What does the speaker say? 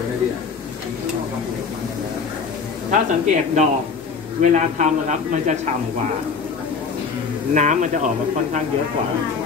ถ้าสังเกตดอกเวลาทำนะครับมันจะฉ่ำกว่า น้ำมันจะออกมาค่อนข้างเยอะกว่า